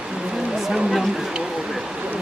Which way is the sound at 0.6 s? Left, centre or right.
Centre.